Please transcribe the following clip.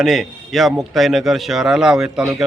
या मुक्ताईनगर शहराला व तालुक्याला.